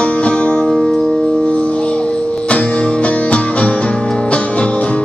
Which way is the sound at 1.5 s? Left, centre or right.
Left.